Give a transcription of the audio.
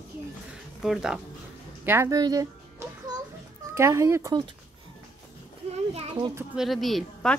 Burada. Gel böyle. Gel, hayır koltuk. Koltukları değil. Bak.